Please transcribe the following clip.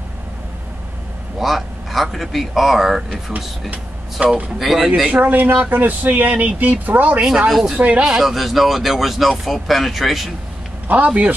What? How could it be R if it was? So they didn't. Well, you're surely not going to see any deep throating. I will say that. So there was no full penetration? Obviously.